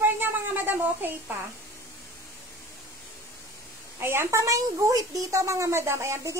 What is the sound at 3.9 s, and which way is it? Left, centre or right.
A woman's voice, right.